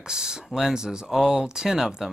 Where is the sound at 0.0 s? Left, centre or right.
Centre.